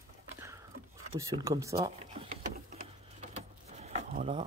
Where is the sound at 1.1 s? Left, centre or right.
Centre.